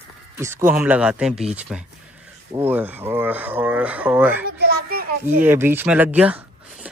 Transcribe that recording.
इसको हम लगाते हैं बीच में। ओए होए होए होए, ये बीच में लग गया।